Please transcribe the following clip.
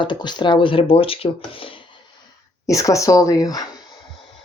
Таку страву з грибочків із квасолею.